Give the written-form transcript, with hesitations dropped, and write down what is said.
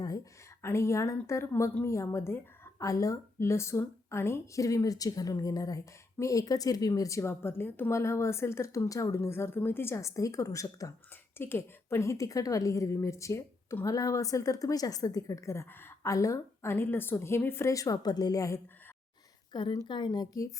आहे. आणि यानंतर मग मी यामध्ये आलं, लसूण आणि हिरवी मिरची घालून घेणार आहे. मी एकच हिरवी मिरची वापरली, तुम्हाला हवं असेल तर तुमच्या आवडीनुसार तुम्ही ती जास्तही करू शकता. ठीक आहे, पण ही तिखटवाली हिरवी मिरची आहे, तुम्हाला हवं असेल तर तुम्ही जास्त तिखट करा. आलं आणि लसूण हे मी फ्रेश वापरलेले आहेत, कारण काय ना की